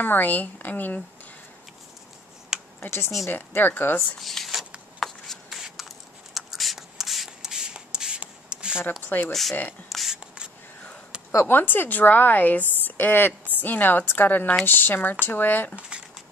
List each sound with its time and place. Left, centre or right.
0.0 s a woman's voice: left
2.8 s a woman's voice: left
4.2 s speech: centre
5.0 s a sound: centre
5.6 s writing: centre
9.0 s a woman's voice: left
9.3 s speech: centre
9.8 s a sound: centre
11.4 s a woman's voice: left
15.9 s a sound: centre